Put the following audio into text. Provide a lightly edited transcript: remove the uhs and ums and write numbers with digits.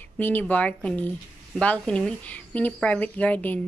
Mini balcony, mini private garden.